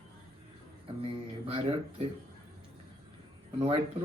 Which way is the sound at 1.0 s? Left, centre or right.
Centre.